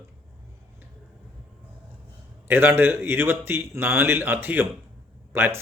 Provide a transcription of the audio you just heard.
ഏതാണ്ട് 24-ൽ അധികം.